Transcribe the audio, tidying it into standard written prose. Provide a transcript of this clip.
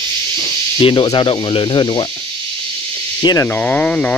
Biên độ dao động nó lớn hơn đúng không ạ? Nghĩa là nó.